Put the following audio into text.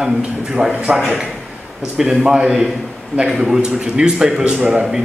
And, if you like, tragic, has been in my neck of the woods, which is newspapers, where I've been.